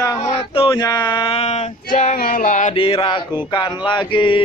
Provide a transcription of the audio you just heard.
Waktunya, janganlah diragukan lagi.